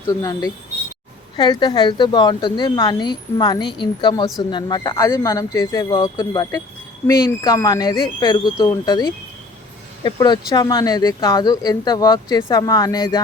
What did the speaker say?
ఉందండి. హెల్త్ బాగుంటుంది. Money income వస్తుందన్నమాట. అది మనం చేసే వర్క్ని బట్టి మీ ఇన్కమ్ అనేది పెరుగుతూ ఉంటుంది. ఎప్పుడు వచ్చామా అనేది కాదు, ఎంత వర్క్ చేసామా అనేది.